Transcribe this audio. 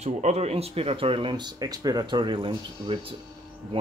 Two other inspiratory limbs, expiratory limbs with